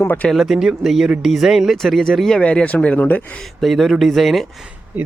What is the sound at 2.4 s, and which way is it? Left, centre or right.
Speech, left.